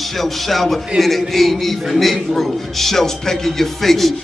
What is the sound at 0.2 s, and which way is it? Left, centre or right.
A man's voice, centre.